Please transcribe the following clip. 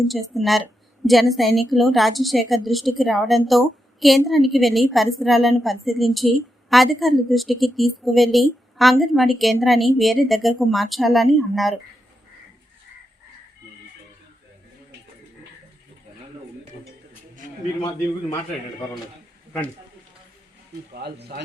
చేస్తున్నారు. జన సైనికులు రాజశేఖర్ దృష్టికి రావడంతో కేంద్రానికి వెళ్లి పరిసరాలను పరిశీలించి అధికారుల దృష్టికి తీసుకువెళ్లి అంగన్వాడీ కేంద్రాన్ని వేరే దగ్గరకు మార్చాలని అన్నారు. మీరు దీని గురించి మాట్లాడండి, పర్వాలేదు, రండి.